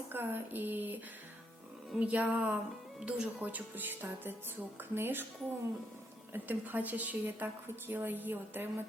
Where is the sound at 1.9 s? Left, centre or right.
Right.